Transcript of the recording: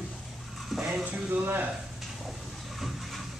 And to the left.